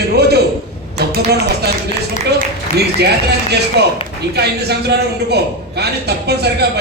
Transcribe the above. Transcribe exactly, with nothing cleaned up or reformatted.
రోజు దగ్గరలోనే వస్తానని తెలియజేసుకుంటూ, నీకు చేతనైతే చేసుకో, ఇంకా ఎన్ని సంవత్సరాలు ఉండుకో, కానీ తప్పనిసరిగా.